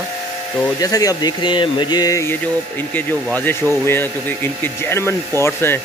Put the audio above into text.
तो जैसा कि आप देख रहे हैं, मुझे ये जो इनके जो वाज़े शो हुए हैं, क्योंकि इनके जेन्युइन पॉट्स हैं।